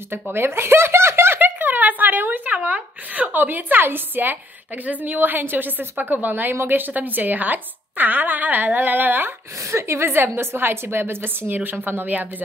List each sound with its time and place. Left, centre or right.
0.1 s a woman's voice: right
9.7 s a woman's voice: right